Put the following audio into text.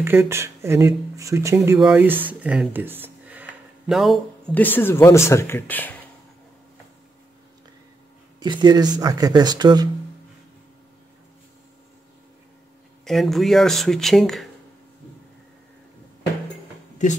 Circuit, any switching device, and this. Now this is one circuit. If there is a capacitor and we are switching this.